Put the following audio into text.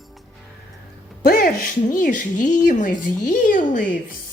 Перш ніж її ми з'їли,